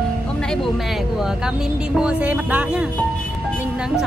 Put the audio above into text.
Hôm nay bố mẹ của Camin đi mua xe Mazda nhá. Mình đang